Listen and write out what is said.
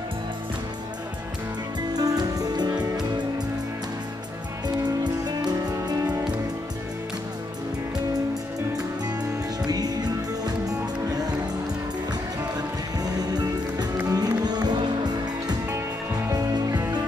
As we roll down the narrow road.